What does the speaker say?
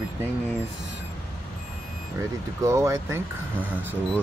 Everything is ready to go, I think. So we'll